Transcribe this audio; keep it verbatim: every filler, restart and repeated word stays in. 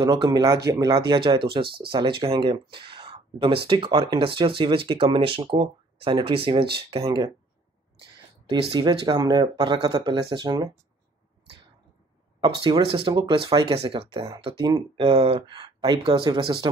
दोनों को मिला मिला दिया जाए तो उसे साइलेज कहेंगे। डोमेस्टिक और इंडस्ट्रियल सीवेज के कॉम्बिनेशन को सैनिटरी सीवेज कहेंगे। तो ये सीवेज का हमने पढ़ रखा था पहले सेशन में। अब सीवरेज सिस्टम को क्लासीफाई कैसे करते हैं, तो तीन टाइप का सीवरेज सिस्टम।